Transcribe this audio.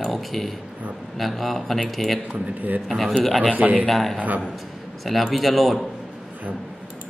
แล้วโอเค ครับ แล้วก็ connect test Connect test อันเนี้ยคืออันเนี้ย connect ได้ครับ ครับ เสร็จแล้วพี่จะโหลด ครับ